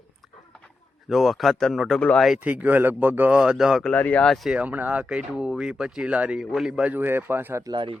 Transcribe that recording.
જો ખાતરનો ઢગલો આ થઈ ગયો છે, લગભગ 10 લારી આ છે. હમણાં આ કાઢવું 20-25 લારી, ઓલી બાજુ છે 5-7 લારી.